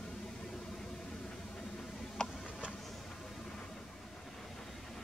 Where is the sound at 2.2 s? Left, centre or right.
Left.